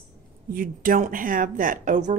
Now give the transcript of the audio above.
You don't have that overlap.